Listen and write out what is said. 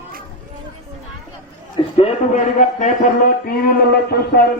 State వేడిగా పేపర్లో, టీవీలలో చూస్తారు.